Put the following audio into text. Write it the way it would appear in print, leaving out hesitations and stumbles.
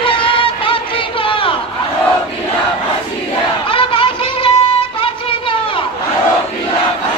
फाशी द्या. अरे फाशी द्या, फाशी द्या.